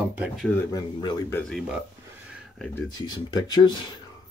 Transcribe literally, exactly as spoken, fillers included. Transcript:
Pictures. I've been really busy, but I did see some pictures.